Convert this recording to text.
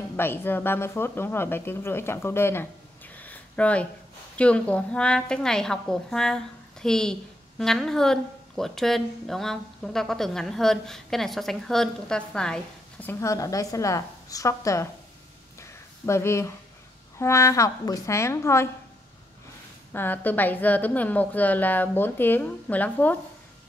7 giờ 30 phút, đúng rồi, 7 tiếng rưỡi, chọn câu D nè. Rồi, trường của Hoa, cái ngày học của Hoa thì ngắn hơn của trên, đúng không? Chúng ta có từ ngắn hơn, cái này so sánh hơn, chúng ta phải so sánh hơn ở đây sẽ là shorter. Bởi vì Hoa học buổi sáng thôi. Từ 7 giờ tới 11 giờ là 4 tiếng 15 phút.